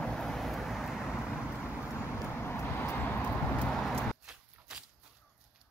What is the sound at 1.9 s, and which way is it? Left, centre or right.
Vehicle, left.